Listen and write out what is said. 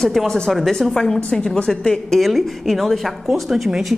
Você tem um acessório desse, não faz muito sentido você ter ele e não deixar constantemente.